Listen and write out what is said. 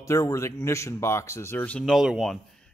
There were the ignition boxes. There's another one.